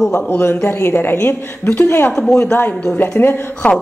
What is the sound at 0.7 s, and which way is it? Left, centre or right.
A woman's voice, left.